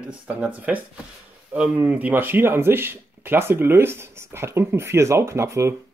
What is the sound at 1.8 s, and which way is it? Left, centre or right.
Speech, right.